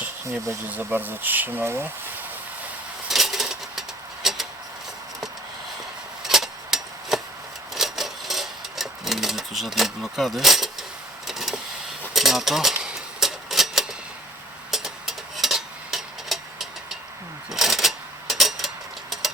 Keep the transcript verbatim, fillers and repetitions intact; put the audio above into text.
Nie będzie za bardzo trzymało. Nie widzę tu żadnej blokady na to.